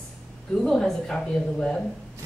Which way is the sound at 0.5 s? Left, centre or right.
Centre.